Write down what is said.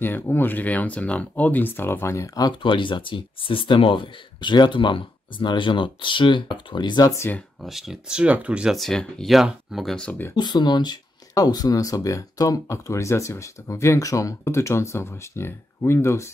umożliwiającym nam odinstalowanie aktualizacji systemowych. Że ja tu mam znaleziono trzy aktualizacje, właśnie trzy aktualizacje ja mogę sobie usunąć, a usunę sobie tą aktualizację właśnie taką większą, dotyczącą właśnie Windows.